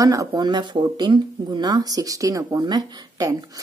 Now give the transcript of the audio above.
1 upon में 14 गुना 16 upon में 10।